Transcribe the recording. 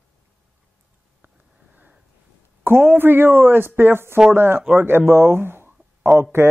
Configure OSPF for the network above. OK.